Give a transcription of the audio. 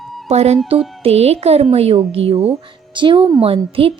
પરંતુ તે કર્મયોગીઓ જેઓ મનથી